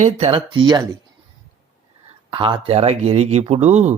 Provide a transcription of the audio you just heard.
తెర తీయాలి. ఆ తెర గిరిగిప్పుడు.